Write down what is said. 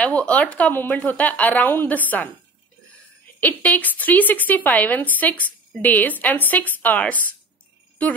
है वो अर्थ का मूवमेंट होता है around the sun. It takes 365 and 6 days and 6 hours to